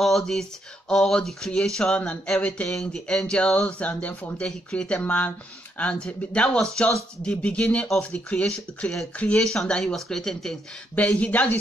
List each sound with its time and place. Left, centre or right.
0.0 s speech: centre; by 8.9 s left
9.4 s speech: centre
11.1 s speech: left